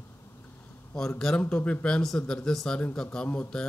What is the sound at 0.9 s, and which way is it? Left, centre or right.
Speech, centre.